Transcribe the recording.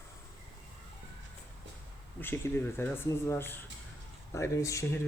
Bu şekilde bir terasımız var. Dairemiz şehir.